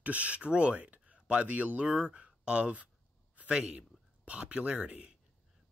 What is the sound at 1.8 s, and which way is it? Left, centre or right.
Speech, centre.